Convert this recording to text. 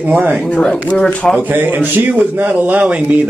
In line. Correct. We were talking. Okay, and she was not allowing me.